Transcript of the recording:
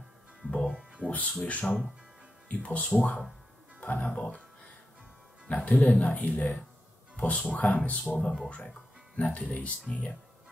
bo usłyszał i posłuchał Pana Boga. Na tyle, na ile posłuchamy Słowa Bożego, na tyle istniejemy.